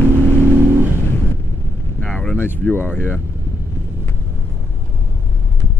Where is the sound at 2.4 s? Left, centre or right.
Left.